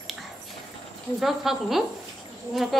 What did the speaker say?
Jok thok.